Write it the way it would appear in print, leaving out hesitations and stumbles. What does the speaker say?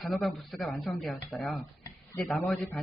단호박 무스가 완성되었어요. 이제 나머지.